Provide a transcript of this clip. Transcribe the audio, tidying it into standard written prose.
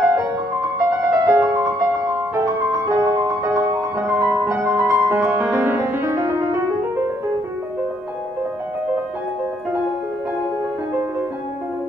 (no speech)